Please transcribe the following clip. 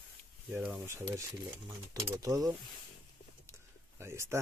Y ahora vamos a ver si lo mantuvo todo. Ahí está.